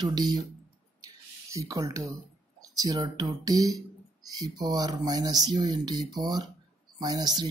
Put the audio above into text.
To du equal to 0 to t e power minus u into e power minus 3.